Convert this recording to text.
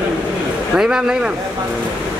नहीं मैम, नहीं मैम।